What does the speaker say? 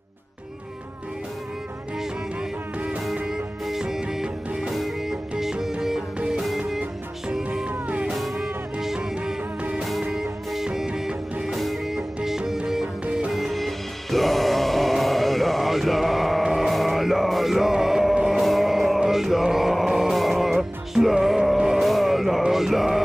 La la la la la la la la.